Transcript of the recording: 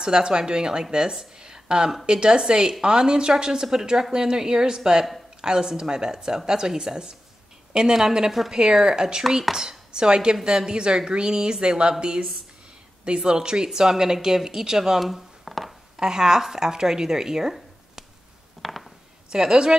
So that's why I'm doing it like this. It does say on the instructions to put it directly on their ears, but I listen to my vet, so that's what he says. And then I'm gonna prepare a treat. So I give them, these are Greenies. They love these little treats. So I'm gonna give each of them a half after I do their ear. So I got those ready.